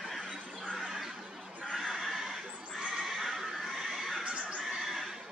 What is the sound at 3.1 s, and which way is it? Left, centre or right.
Neigh, centre.